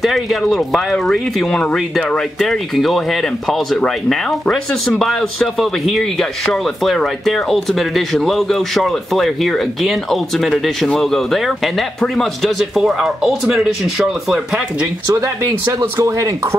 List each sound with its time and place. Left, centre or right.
0.0 s speech: centre
15.0 s speech: right